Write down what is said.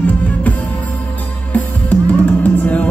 เธอ